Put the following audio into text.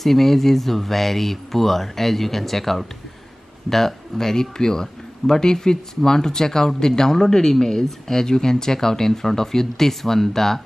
Image is very poor, as you can check out, the very pure. But if you want to check out the downloaded image, as you can check out in front of you, this one, the